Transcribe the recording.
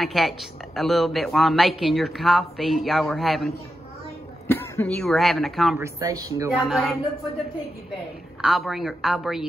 I catch a little bit while I'm making your coffee. You were having a conversation going on. Yeah, go ahead and look for the piggy bank. I'll bring you.